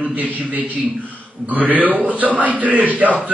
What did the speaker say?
Rude și vecini: greu o să mai trăiești astăzi.